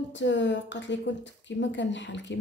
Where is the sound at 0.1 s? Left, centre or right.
Left.